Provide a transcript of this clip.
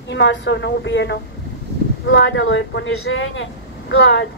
i masovno ubijeno. Vladalo je poniženje, glad.